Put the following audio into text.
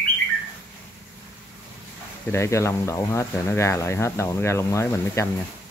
Chứ để cho lông đổ hết rồi nó ra lại hết đầu nó ra lông mới mình mới chăm nha.